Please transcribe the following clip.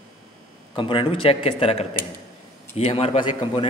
Component को check किस तरह करते हैं। ये हमारे पास एक कंपोनेंट।